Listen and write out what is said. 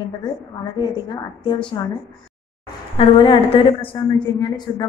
വളരെയധികം അത്യാവശ്യമാണ്. അതുപോലെ അടുത്തൊരു പ്രശ്നമെന്ന് വെച്ച് കഴിഞ്ഞാൽ ശുദ്ധ.